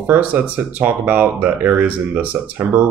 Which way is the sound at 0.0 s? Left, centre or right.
Right.